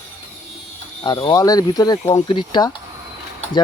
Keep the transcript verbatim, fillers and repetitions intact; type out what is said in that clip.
আর ওয়ালের ভিতরে কংক্রিটটা।